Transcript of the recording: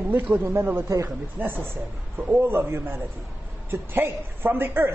It's necessary for all of humanity to take from the earth.